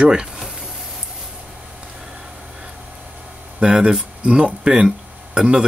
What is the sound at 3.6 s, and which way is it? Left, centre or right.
Speech, right.